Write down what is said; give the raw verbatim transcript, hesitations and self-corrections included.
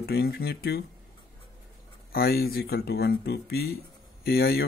To infinity I is equal to one to p A I.